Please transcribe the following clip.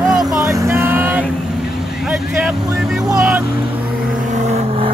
Oh my God! I can't believe he won!